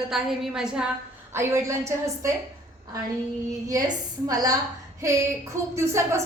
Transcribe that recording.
आहे मी माझ्या आईवडिलांच्या हस्ते. आणि येस, मला हे खूप दिवसांपासून.